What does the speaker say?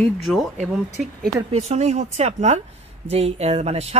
Mid rho, এবং ঠিক এটার পেছনেই হচ্ছে আপনার যেই মানে।